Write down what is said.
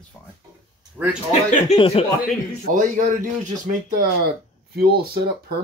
It's fine. Rich, all that you gotta do is just make the fuel setup permanent.